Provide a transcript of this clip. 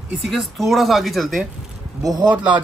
इसी के थोड़ा सा आगे चलते हैं, बहुत लाजवाब।